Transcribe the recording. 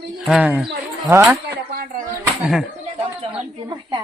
हा हा.